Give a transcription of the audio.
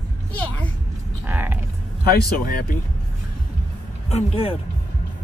Yeah. All right. Hi, so happy. I'm dead.